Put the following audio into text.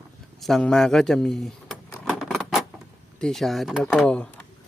สั่งมาก็จะมี ที่ชาร์จแล้วก็